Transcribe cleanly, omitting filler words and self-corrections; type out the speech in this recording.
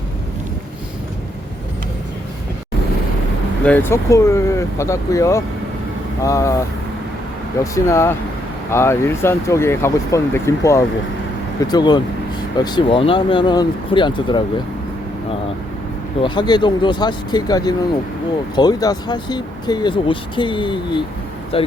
네, 첫 콜 받았고요. 역시나 일산 쪽에 가고 싶었는데 김포하고 그쪽은 역시 원하면은 콜이 안 뜨더라고요. 그 하계동도 40K까지는 없고 거의 다 40K에서 50K 짜리.